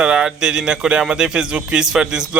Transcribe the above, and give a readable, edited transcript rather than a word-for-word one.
আর দেরি না করে আমাদের ফেসবুক পেজ ফারদিনস।